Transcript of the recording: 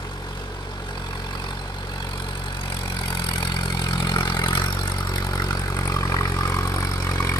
(no speech)